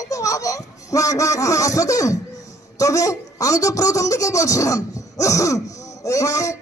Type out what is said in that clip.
হবে। হাসপাতাল? তবে আমি তো প্রথম থেকেই বলছিলাম।